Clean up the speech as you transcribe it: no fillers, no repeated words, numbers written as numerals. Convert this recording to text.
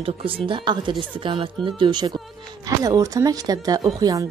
29-da Ağdərə istiqamətində döyüşə. Hələ orta məktəbdə oxuyanda.